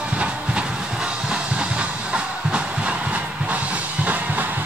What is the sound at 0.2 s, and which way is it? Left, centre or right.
Train, centre.